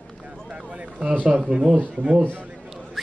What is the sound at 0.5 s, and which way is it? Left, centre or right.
Run, right.